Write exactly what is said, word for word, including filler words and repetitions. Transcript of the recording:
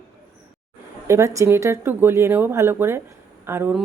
এবার চিনিটা একটু গলিয়ে নেবো ভালো করে। আর ওর।